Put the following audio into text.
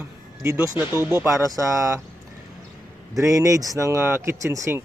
Didos na tubo para sa drainage ng kitchen sink.